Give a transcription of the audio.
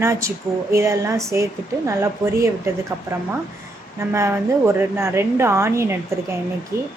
அன்னாச்சி பூ இதெல்லாம் சேர்த்துட்டு நல்லா பொரிய விட்டதுக்கப்புறமா நம்ம வந்து நான் 2 ஆனியன் எடுத்திருக்கேன் இன்றைக்கி.